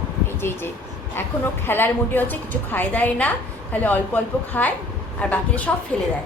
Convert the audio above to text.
এই যে এখনো খেলার মুডে হচ্ছে, কিছু খায় দেয় না, খালি অল্প অল্প খায় আর বাকিটা সব ফেলে দেয়।